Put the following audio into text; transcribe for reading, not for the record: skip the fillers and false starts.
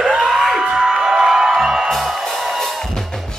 Right!